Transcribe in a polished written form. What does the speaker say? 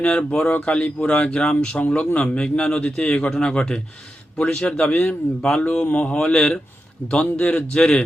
বড় কালীপুরা গ্রাম সংলগ্ন মেঘনা নদীতে এ ঘটনা ঘটে। পুলিশের দাবি, বালু মহলের দ্বন্দ্বের জেরে।